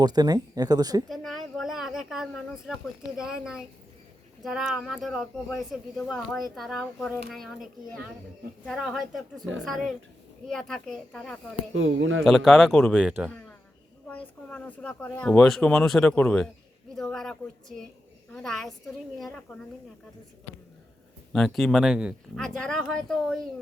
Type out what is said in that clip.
করতে নেই একাদশী? করতে নাই বলে, আগেকার মানুষরা করতে দেয় নাই। যারা আমাদের অল্প বয়সে বিধবা হয় তারাও করে নাই অনেকেই, আর যারা হয়তো একটু সংসারের ইয়া থাকে তারা করে। তাহলে কারা করবে এটা? হ্যাঁ, বয়স্ক মানুষরা করে। বয়স্ক মানুষ এটা করবে? বিধবারা করছে। আমাদের আয়স্তরি মেয়েরা কোনোদিন একাদশী করে না। না কি মানে? আর যারা হয়তো ওই।